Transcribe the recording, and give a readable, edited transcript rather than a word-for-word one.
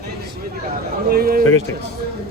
Package.